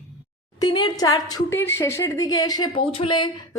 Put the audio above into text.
3-4 ছুটির শেষের দিকে এসে পৌঁছলে।